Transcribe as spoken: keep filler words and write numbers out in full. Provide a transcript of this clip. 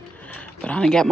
But I done got my